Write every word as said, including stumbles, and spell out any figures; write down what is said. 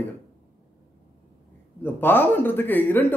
இந்த பாவன்றதுக்கு இரண்டு.